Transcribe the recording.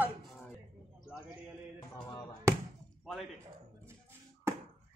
లాగేయాలి.